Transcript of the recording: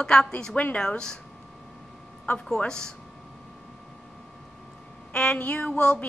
Look out these windows, of course, and you will be